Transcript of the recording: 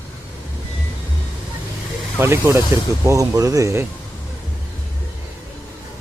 பள்ளிக்கூடத்திற்கு போகும் பொழுது.